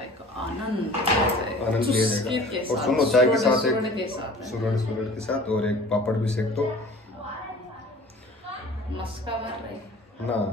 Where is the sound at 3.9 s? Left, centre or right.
Centre.